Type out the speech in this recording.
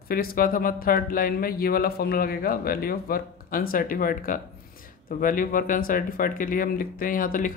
फिर इसके बाद हमारा थर्ड लाइन में ये वाला फॉर्मूला लगेगा value of work uncertified का। तो value of work uncertified के लिए हम लिखते हैं, यहाँ तो लिखा।